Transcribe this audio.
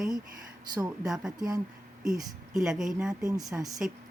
So, dapat yan is ilagay natin sa safe.